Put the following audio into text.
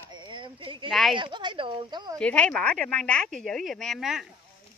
Đây. Em có thấy đường, cảm ơn. Chị thấy bỏ trên băng đá chị giữ giùm em đó.